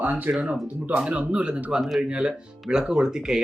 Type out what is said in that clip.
വാങ്ങിച്ചിടാനോ ബുദ്ധിമുട്ടോ അങ്ങനെ ഒന്നുമില്ല. നിങ്ങൾക്ക് വന്നു കഴിഞ്ഞാൽ വിളക്ക് കൊളുത്തി.